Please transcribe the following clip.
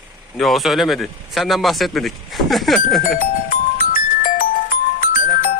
Yo, söylemedi. Senden bahsetmedik.